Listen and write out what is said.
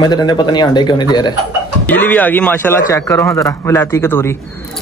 تے رہندے، پتہ نہیں آنڈے کیوں نہیں دے رہے۔ بجلی وی آ گئی ماشاءاللہ، چیک کرو ہاں ذرا ولایتی کتوری۔